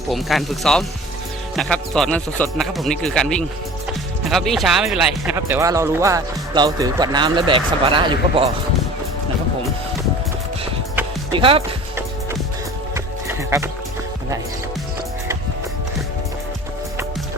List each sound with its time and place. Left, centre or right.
0.1 s speech: centre
11.3 s speech: centre
12.9 s music: centre